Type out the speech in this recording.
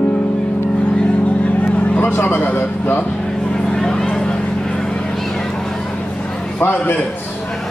How much time I got left, Josh? 5 minutes.